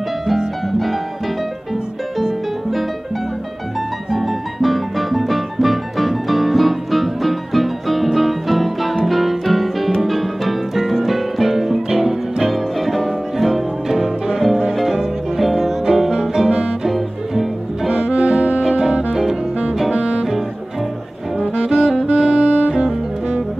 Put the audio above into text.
(no speech)